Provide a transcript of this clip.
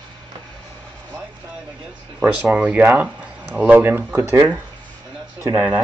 First one we got, Logan Couture, 299.